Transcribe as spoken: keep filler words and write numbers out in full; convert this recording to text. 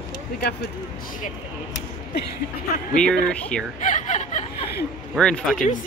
We got footage. We got footage. We're here. We're in fucking.